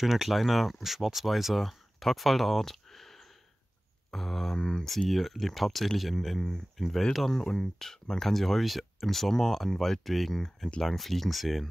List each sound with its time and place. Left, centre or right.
0.0 s speech: centre
4.1 s a sound: centre
4.8 s speech: centre